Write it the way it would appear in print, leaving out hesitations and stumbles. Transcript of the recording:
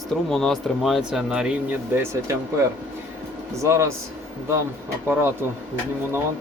Струм у нас тримається на рівні 10 ампер. Зараз дам апарату, зніму навантаження.